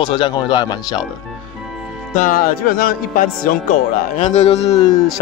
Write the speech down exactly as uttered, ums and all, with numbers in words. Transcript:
后车厢空间都还蛮小的。那基本上一般使用够了，你看这就是。